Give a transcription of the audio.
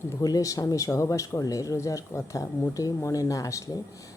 ভুলে স্বামী সহবাস করলে রোজার কথা মোটেই মনে না আসলে।